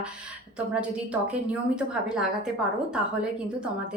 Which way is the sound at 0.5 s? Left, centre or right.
Centre.